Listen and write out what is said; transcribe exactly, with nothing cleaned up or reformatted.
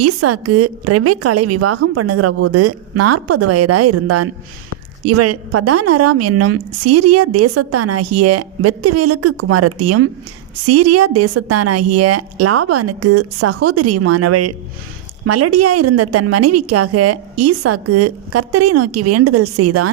ஈசாக்கு ரெபெக்காளை விவாகம் பண்ணுகிறபோது நாற்பது வயதாயிருந்தான். இவள் பதான் அராம் என்னும் சீரியா தேசத்தானாகிய பெத்துவேலுக்கு குமாரத்தியும் சீரியா தேசத்தானாகிய லாபானுக்கு சகோதரியுமானவள். மலடியாயிருந்த தன் மனைவிக்காக ஈசாக்கு கர்த்தரை நோக்கி வேண்டுதல் செய்தான்.